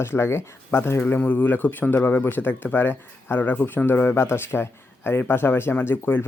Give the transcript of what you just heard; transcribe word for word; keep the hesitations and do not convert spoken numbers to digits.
লাগে। বাতাস লাগলে মুরগিগুলো খুব সুন্দরভাবে বসে থাকতে পারে আর ওরা খুব সুন্দরভাবে বাতাস খায়। আর এর পাশাপাশি আমার যে কোয়েল।